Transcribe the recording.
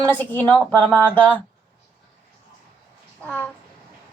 Na si Kino para maaga. Ah.